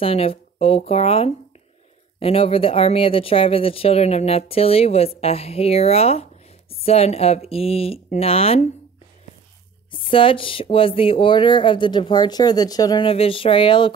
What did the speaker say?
Son of Okran. And over the army of the tribe of the children of Naphtali was Ahira, son of Enan. Such was the order of the departure of the children of Israel.